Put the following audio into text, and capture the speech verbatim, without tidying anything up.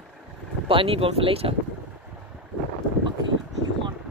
But I need one for later. Okay, you want